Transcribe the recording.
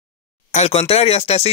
Al contrario, hasta se